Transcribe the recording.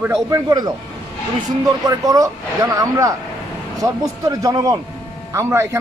এটা ওপেন করে দাও, তুমি সুন্দর করে করো, যেন আমরা সর্বস্তরের জনগণ আমরা এখানে।